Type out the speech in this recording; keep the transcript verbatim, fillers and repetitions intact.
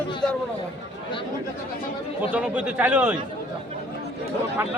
পঁচানব্বই তো চাইলই।